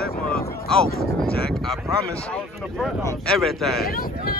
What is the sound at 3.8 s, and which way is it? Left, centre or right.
Speech, left.